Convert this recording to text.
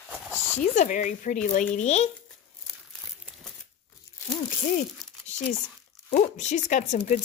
She's a very pretty lady. Okay, she's got some good